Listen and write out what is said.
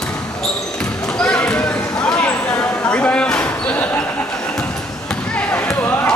Rebound.